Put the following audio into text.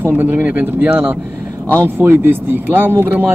Pentru mine, pentru Diana, am folii de sticlă, am o grămadă.